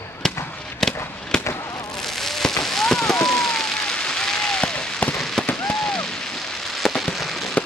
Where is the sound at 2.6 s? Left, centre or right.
Centre.